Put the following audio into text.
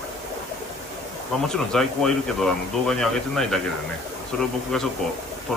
まあ、もちろん在庫はいるけど、動画に上げてないだけでね、それを僕がちょっとト